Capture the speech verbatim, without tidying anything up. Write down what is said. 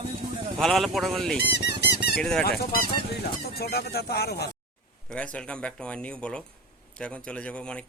ভালো ভালো পটল নিলি কেটে দেবে একটা। তো guys, welcome back to my new blog. তো এখন চলে যাবো মানে।